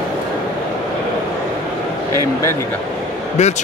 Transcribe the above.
En Bélgica.